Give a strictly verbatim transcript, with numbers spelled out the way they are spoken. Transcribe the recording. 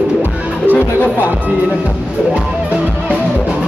ช่วยอะไรก็ฝากทีนะครับ